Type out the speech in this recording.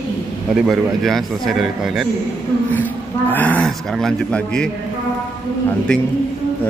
Tadi baru aja selesai dari toilet. Sekarang lanjut lagi hunting.